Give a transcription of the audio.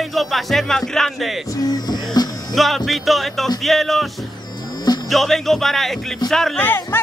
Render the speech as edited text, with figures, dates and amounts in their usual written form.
Vengo para ser más grande. ¿No has visto estos cielos? Yo vengo para eclipsarles.